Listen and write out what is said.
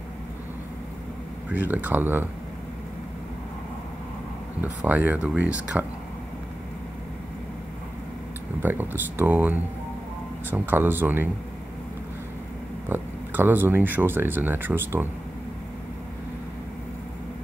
Appreciate the color and the fire, the way it's cut. The back of the stone, some color zoning, but color zoning shows that it's a natural stone.